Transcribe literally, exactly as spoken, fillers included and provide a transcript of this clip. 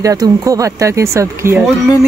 तुमको बता के सब किया। फोन में।